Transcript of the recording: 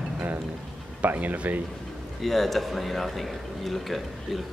Batting in a V. Yeah, definitely. You know, I think you look at